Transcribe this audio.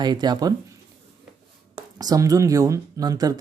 आहे ते आपण समजून घेऊन नंतर.